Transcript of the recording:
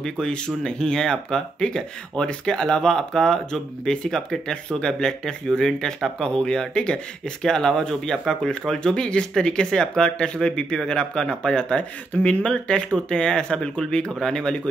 भी कोई इशू नहीं है आपका, ठीक है। और इसके अलावा आपका जो बेसिक आपके टेस्ट हो गया, blood test, urine test आपका हो गया, ठीक है। इसके अलावा जो भी आपका कोलेस्ट्रॉल, जो भी जिस तरीके से आपका टेस्ट में बीपी वगैरह आपका नापा जाता है, तो मिनिमल टेस्ट होते हैं, ऐसा बिल्कुल भी घबराने वाली कोई।